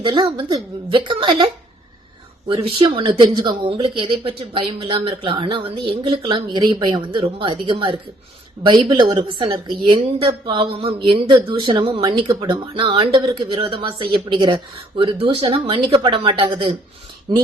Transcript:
இதெல்லாம் வந்து வெக்கமா இல்ல? ஒரு விஷயம் ஒண்ணு தெரிஞ்சுக்கோங்க, உங்களுக்கு எதை பற்றி பயம் இல்லாம இருக்கலாம், ஆனா வந்து எங்களுக்கெல்லாம் இறை பயம் வந்து ரொம்ப அதிகமா இருக்கு. பைபிள்ல ஒரு வசனம் இருக்கு, எந்த பாவமும் எந்த தூஷணமும் மன்னிக்கப்படும், ஆனா ஆண்டவருக்கு விரோதமா செய்யப்படுகிற ஒரு தூஷணம் மன்னிக்கப்பட மாட்டாங்குது.